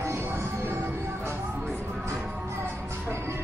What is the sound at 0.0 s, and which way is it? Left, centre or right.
Music, right.